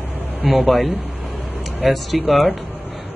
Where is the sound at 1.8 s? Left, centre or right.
Centre.